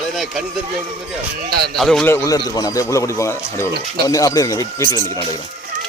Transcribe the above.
கண் தெரிஞ்ச. அப்படியே உள்ள உள்ள எடுத்துட்டு போங்க. அப்படியே உள்ள கூட்டி போங்க. அப்படியே உள்ள போங்க. அப்படியே இருங்க. வீட்டில் நிற்கிறேன், எடுக்கிறேன்.